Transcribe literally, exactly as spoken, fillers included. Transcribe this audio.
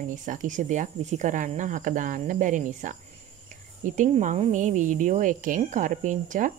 නිසා, කිසි දෙයක් විසි කරන්න අහක දාන්න බැරි නිසා. ඉතින් මං මේ වීඩියෝ එකෙන් කරපිංචා.